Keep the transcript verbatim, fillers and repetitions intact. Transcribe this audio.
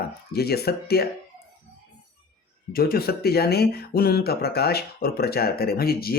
जे जे सत्य, जो जो सत्य जाने उन उनका प्रकाश और प्रचार करे. म्हणजे जे.